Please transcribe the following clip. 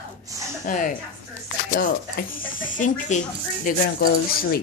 Alright. So I think they're gonna go to sleep.